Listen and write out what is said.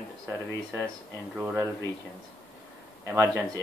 Services in rural regions. Emergency.